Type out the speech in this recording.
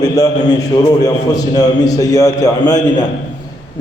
Billahi min şururi enfusina ve min seyyiati a'malina.